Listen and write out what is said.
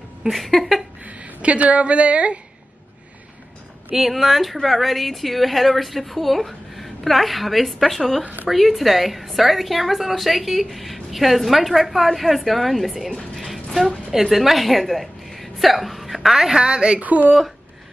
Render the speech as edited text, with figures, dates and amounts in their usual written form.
Kids are over there eating lunch. We're about ready to head over to the pool, but I have a special for you today. Sorry the camera's a little shaky because my tripod has gone missing. So it's in my hand today. So I have a cool